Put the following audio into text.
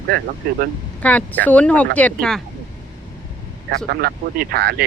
เด้อลองซื้อเบิ่ง ค่ะ 067 ค่ะ ครับสำหรับผู้ที่ถาเล